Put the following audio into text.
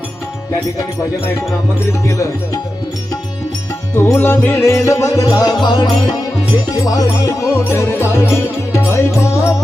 त्या ठिकाणी भजन ऐकून आमंत्रित केलं. तुला मिळेल बंगला माडी, शेतीवाडी, मोटर गाडी.